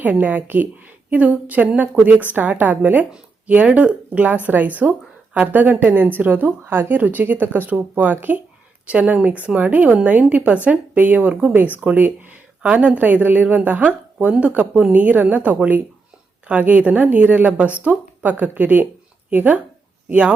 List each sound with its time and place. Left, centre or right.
0.0 s a woman's voice: right